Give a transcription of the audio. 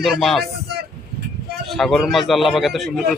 সুন্দর মাছ, সাগরের মাছ আল্লাহ পাক এত সুন্দর করে।